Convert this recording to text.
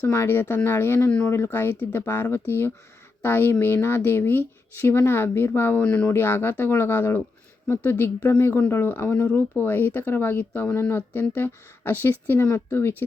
ಮಾಡಿದ ತನ್ನ ಅಳಿಯನನ್ನು ನೋಡಲು ಕಾಯುತ್ತಿದ್ದ ಪಾರ್ವತಿಯ ತಾಯಿ ಮೇನಾದೇವಿ ಶಿವನ ಆವಿರ್ಭಾವವನ್ನು ನೋಡಿ ಆಘಾತಕ್ಕೊಳಗಾದಳು ಮತ್ತು ದಿಗ್ಭ್ರಮೆಗೊಂಡಳು. ಅವನ ರೂಪವು ಅಹಿತಕರವಾಗಿತ್ತು, ಅವನನ್ನು ಅತ್ಯಂತ ಅಶಿಸ್ತಿನ ಮತ್ತು ವಿಚಿತ್ರ.